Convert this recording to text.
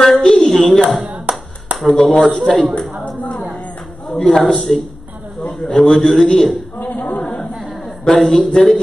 Eating from the Lord's table. You have a seat, and we'll do it again. But then again.